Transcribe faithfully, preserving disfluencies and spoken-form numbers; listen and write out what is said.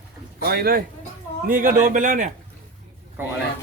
ต่อยเลย นี่ก็โดนไปแล้วเนี่ย เกาะอะไร